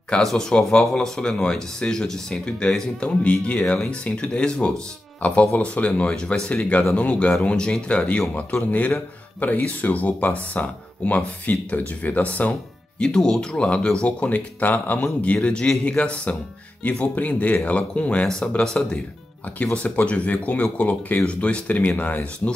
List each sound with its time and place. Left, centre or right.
0.2 s speech: centre
9.4 s speech: left